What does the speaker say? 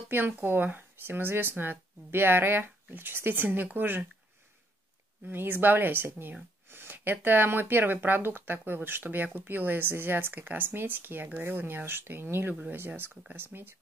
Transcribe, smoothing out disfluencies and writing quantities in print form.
Пенку, всем известную от Биоре для чувствительной кожи. И избавляюсь от нее. Это мой первый продукт такой вот, чтобы я купила из азиатской косметики. Я говорила не раз, что я не люблю азиатскую косметику.